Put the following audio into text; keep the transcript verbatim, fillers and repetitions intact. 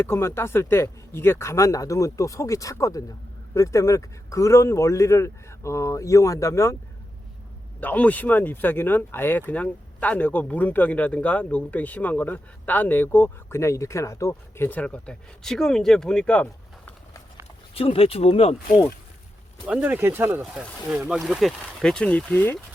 컷만 땄을 때 이게 가만 놔두면 또 속이 찼거든요. 그렇기 때문에 그런 원리를 어, 이용한다면 너무 심한 잎사귀는 아예 그냥 따내고, 무름병이라든가 노균병이 심한 거는 따내고 그냥 이렇게 놔도 괜찮을 것 같아요. 지금 이제 보니까 지금 배추 보면 어, 완전히 괜찮아졌어요. 예, 막 이렇게 배추잎이.